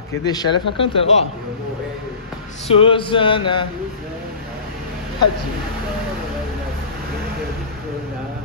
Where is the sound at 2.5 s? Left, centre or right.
Centre.